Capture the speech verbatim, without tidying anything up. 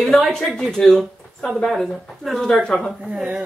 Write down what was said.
Even though I tricked you two, it's not that bad, is it? No. It's just dark chocolate. Yeah.